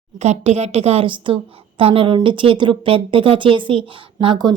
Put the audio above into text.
గట్టి గట్టిగా అరుస్తూ తన రెండు చేతులు పెద్దగా చేసి నా గొంతు.